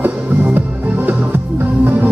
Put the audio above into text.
(no speech)